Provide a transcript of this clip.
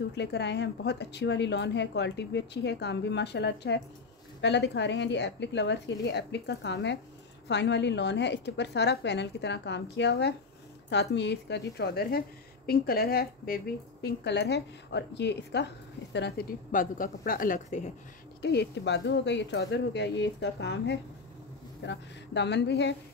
Suit लेकर आए हैं। बहुत अच्छी वाली लॉन है, क्वालिटी भी अच्छी है, काम भी माशाल्लाह अच्छा है। पहला दिखा रहे हैं जी एप्लिक लवर्स के लिए, एप्लिक का काम है, फाइन वाली लॉन है, इसके ऊपर सारा पैनल की तरह काम किया हुआ है। साथ में ये इसका जी ट्राउज़र है, पिंक कलर है, baby pink colour है, और ये इसका इस तरह से जी बाजू का कपड़ा अलग से है, ठीक है। ये इसके बाजू हो गया, ये ट्राउज़र हो गया, ये इसका काम है, इस तरह दामन भी है।